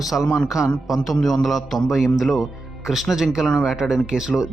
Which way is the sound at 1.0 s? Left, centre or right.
Centre.